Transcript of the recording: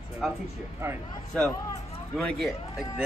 I'll teach you. All right. So, you want to get like this.